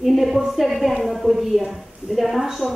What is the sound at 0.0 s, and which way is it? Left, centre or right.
A woman's voice, centre.